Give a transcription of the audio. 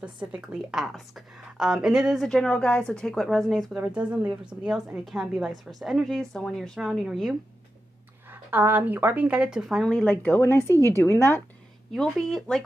Specifically ask. And it is a general guide, so take what resonates, whatever doesn't, leave it for somebody else, and it can be vice versa energy, someone you're surrounding or you. You are being guided to finally let go, and I see you doing that. You will be like